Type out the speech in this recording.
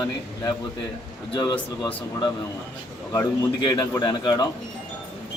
లేకపోతే ఉద్యోగస్తుల కోసం కూడా మేము ఒక అడుగు ముందుకేయడం కూడా వెనకాడం.